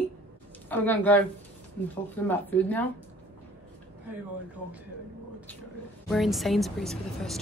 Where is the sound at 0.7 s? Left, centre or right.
Centre.